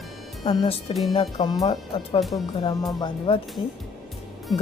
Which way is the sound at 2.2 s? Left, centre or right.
Centre.